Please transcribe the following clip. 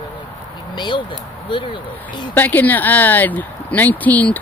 Like, we mailed them, literally. Back in the 19.